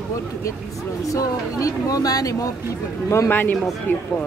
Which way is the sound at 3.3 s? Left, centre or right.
Left.